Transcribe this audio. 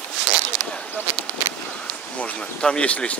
Можно. Там есть лестница.